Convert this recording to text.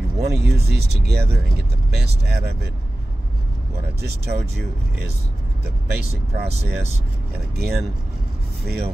You want to use these together and get the best out of it. What I just told you is the basic process. And again, feel